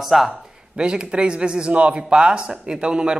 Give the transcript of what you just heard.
Passar? Veja que 3 vezes 9 passa, então o número